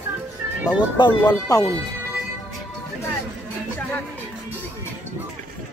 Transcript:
Bawat bowl, 1 pound.